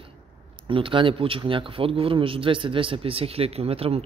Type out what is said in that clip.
Но така не получихме някакъв отговор. Между 200 и 250 хиляди км.